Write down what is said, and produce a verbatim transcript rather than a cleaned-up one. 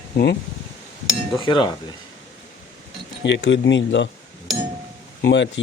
М? До хера, блядь. Як ведмідь, да? Мед.